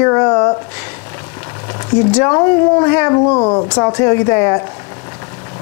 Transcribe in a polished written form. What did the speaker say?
Up. You don't want to have lumps, I'll tell you that.